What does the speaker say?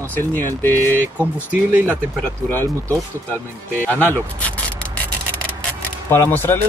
El nivel de combustible y la temperatura del motor totalmente análogo. Para mostrarles